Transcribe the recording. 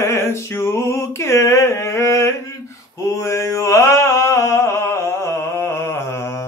Yes, you can. Where you are.